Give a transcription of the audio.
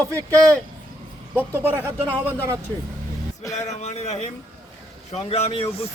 রফিককে বক্তব্য রাখার জন্য আহ্বান জানাচ্ছি। বিসমিল্লাহির রহমানির রহিম। সংগ্রামী।